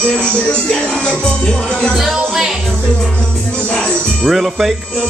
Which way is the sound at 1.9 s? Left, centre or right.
Centre.